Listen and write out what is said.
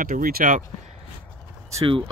Have to reach out to